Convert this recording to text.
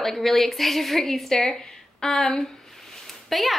Like really excited for Easter. But yeah,